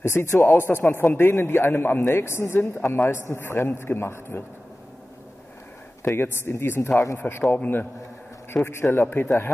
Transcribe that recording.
Es sieht so aus, dass man von denen, die einem am nächsten sind, am meisten fremd gemacht wird. Der jetzt in diesen Tagen verstorbene Schriftsteller Peter